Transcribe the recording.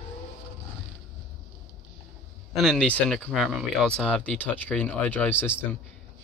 And in the center compartment we also have the touchscreen iDrive system.